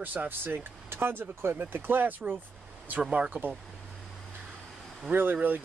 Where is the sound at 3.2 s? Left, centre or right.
Right.